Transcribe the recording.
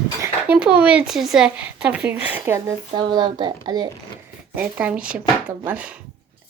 Nie powiedzcie, że ta figurka jest naprawdę, ale ta mi się podoba.